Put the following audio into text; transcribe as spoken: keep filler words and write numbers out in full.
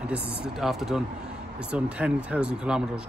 And this is after done, it's done ten thousand kilometers.